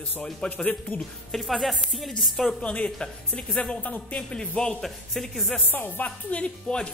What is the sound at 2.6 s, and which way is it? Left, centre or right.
Speech, left.